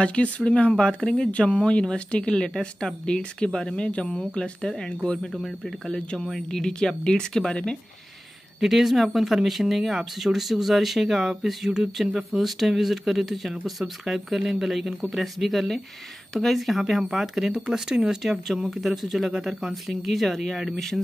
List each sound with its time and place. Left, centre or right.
0.0 s speech: left
0.7 s speech: left
8.5 s speech: centre
18.2 s speech: centre